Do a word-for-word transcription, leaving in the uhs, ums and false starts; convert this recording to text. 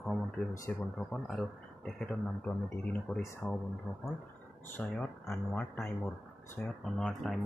মুখ্যমন্ত্ৰী হৈছে বন্ধুসকল। আৰু তেখেতৰ নামটো আমি দেৰি নকৰি চাওঁ বন্ধুসকল, চৈয়দ আনোৱাৰ টাইমুৰ, চৈয়দ আনোৱাৰ টাইমুৰ।